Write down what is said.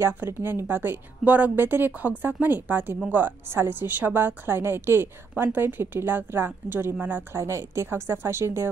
Yapharrinani bagwi borok battery khokjakmani patimungo salisi soba khlainai tei 1.50 lakh rang jorimana khlainai tei khaksa phasing.